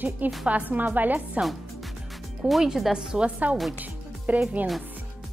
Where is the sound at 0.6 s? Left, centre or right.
Right.